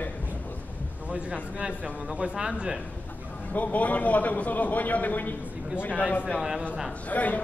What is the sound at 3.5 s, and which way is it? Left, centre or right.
A man's voice, left.